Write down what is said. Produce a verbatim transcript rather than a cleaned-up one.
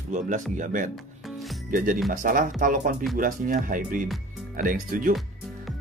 dua belas giga byte. Gak jadi masalah kalau konfigurasinya hybrid. Ada yang setuju?